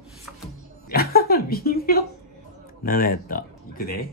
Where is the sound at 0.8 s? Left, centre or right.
Left.